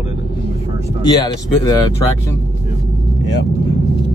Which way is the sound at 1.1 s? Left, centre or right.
Centre.